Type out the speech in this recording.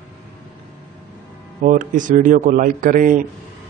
और इस वीडियो को लाइक करें।